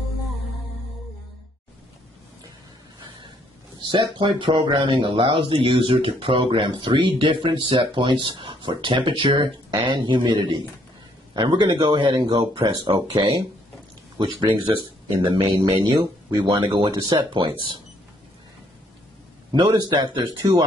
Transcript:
Setpoint programming allows the user to program three different set points for temperature and humidity. And we're going to go ahead and go press OK, which brings us in the main menu. We want to go into set points. Notice that there's two